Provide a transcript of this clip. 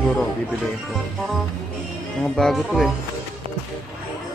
Siguro, bibiliin ko. Mga bago to eh.